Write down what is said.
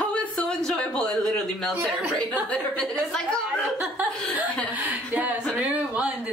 Was so enjoyable. It literally melted our brain a little bit. It's like, oh. Yes, rewind.